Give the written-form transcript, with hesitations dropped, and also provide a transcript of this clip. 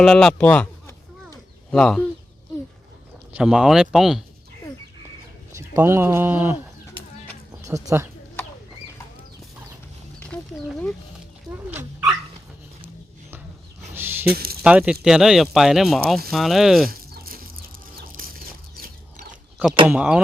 Laj laj puag los? Tsam mos aub neb poob. Tsis poob os. Txhob txhob. Sib tawb tiag tiag na, yuav pais ne mos aub hma na. Koj puag mos aub.